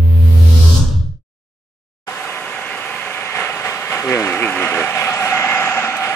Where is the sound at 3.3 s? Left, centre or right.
Left.